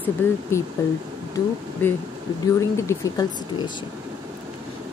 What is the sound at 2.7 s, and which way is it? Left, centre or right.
Speech, centre.